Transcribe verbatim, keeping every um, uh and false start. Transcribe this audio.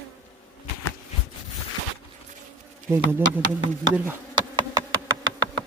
내려가, 내려가, 내려가, 내려가.